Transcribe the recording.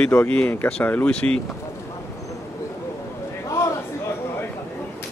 Aquí en casa de Luisi.